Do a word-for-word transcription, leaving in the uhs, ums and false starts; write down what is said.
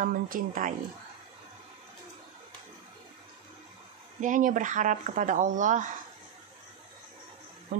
Mencintai. Dia hanya berharap kepada Allah.